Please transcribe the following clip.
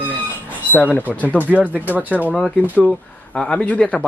7-এ পড়ছেন। তো ভিউয়ার্স দেখতে পাচ্ছেন ওনারা কিন্তু, আমি যদি একটা